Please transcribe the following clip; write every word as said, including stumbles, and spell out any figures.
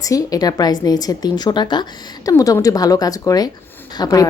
এটার প্রাইস নিয়েছে তিনশো টাকা। এটা মোটামুটি ভালো কাজ করে। তারপরে।